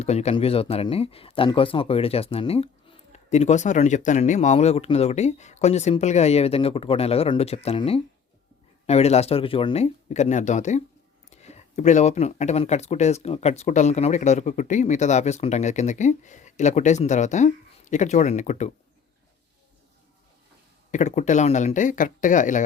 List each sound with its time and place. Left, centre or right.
0.0 s speech: left
20.9 s speech: left